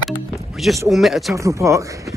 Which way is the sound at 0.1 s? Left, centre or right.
Centre.